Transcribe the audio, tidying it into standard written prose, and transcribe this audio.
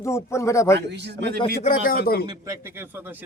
उत्पन्न भेटायला पाहिजे. आणि विशेष म्हणजे मी आम्ही कष्ट करायचे आहोत आम्ही. तुम्हाला सांगतो, मी प्रॅक्टिकल स्वतः.